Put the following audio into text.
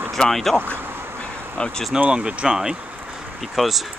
A dry dock, which is no longer dry because